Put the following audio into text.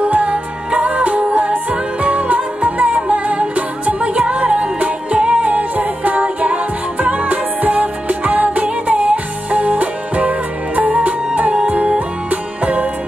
Go 숨겨왔던 내 맘 전부 열어내게 해줄 거야. From myself I'll be there.